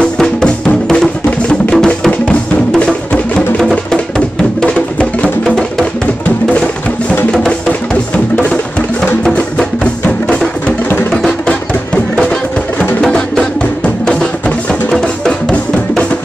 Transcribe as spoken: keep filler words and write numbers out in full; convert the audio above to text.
(no speech)